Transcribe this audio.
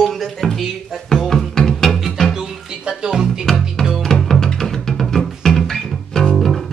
Tita tum, tita tum, tita tum, tita tum.